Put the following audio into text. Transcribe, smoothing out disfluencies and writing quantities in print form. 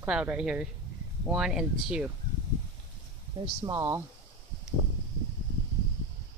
Cloud right here. 1 and 2. They're small.